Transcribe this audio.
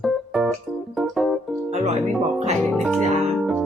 อร่อยไม่บอกใครเลยนะจ๊ะ